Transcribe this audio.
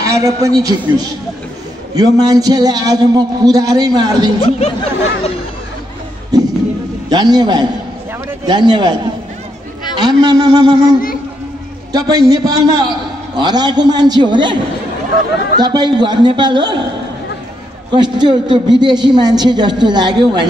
आएर पनि खिच्नुहोस्। यो मान्छेलाई आज म कुदाएरै मारिदिन्छु। धन्यवाद, धन्यवाद। आमामामामा, तपाईँ नेपालमा हराएको मान्छे हो रे? तपाईँ घर नेपाल हो? कस्तो त्यो विदेशी मान्छे जस्तो लाग्यो भने।